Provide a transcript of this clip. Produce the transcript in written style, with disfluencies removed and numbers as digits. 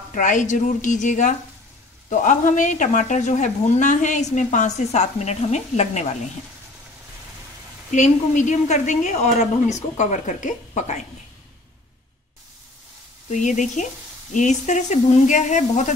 Try ज़रूर कीजिएगा। तो अब हमें टमाटर जो है भूनना है, इसमें 5 से 7 मिनट हमें लगने वाले हैं। फ्लेम को मीडियम कर देंगे और अब हम इसको कवर करके पकाएंगे। तो ये देखिए, ये इस तरह से भुन गया है, बहुत।